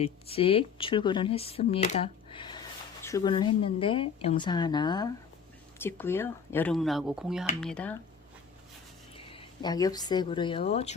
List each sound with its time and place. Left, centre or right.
0.0 s speech: centre
9.1 s speech: centre